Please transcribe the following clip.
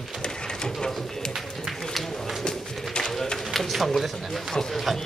こっち3号ですよね。そうです。はい。